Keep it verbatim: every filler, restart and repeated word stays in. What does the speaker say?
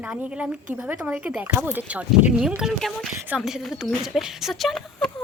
না নিয়ে গেলে আমি কীভাবে তোমাদেরকে দেখাবো যে ছট পুজোর নিয়মকানুন কেমন? সো আমাদের সাথে তো তুমিও যাবে। সো চলো।